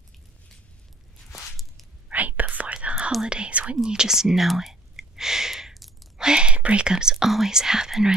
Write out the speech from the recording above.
Right before the holidays, wouldn't you just know it? What? Breakups always happen right.